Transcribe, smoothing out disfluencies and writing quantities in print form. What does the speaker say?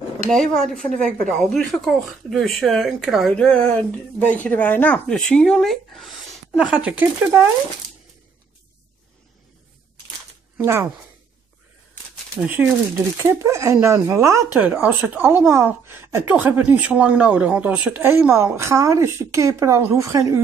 Nee, we hadden van de week bij de Aldi gekocht. Dus een kruiden, een beetje erbij. Nou, dat zien jullie. En dan gaat de kip erbij. Nou, dan zien jullie drie kippen. En dan later, als het allemaal... En toch heb het niet zo lang nodig, want als het eenmaal gaar is, de kip, dan hoeft geen uur.